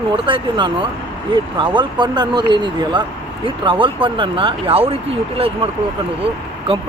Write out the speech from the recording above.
ನೋಡ್ತಾ ಇದ್ದೀನಿ ನಾನು, ಈ ಟ್ರಾವೆಲ್ ಫಂಡ್ ಅನ್ನೋದು ಏನಿದೆಯಲ್ಲ, ಈ ಟ್ರಾವೆಲ್ ಫಂಡನ್ನು ಯಾವ ರೀತಿ ಯುಟಿಲೈಸ್ ಮಾಡ್ಕೊಳ್ಬೇಕು ಅನ್ನೋದು ಕಂಪನಿ.